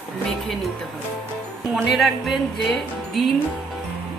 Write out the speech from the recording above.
মেখে নিতে হবে। মনে রাখবেন যে ডিম।